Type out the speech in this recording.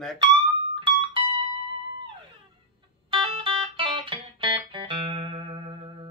Neck.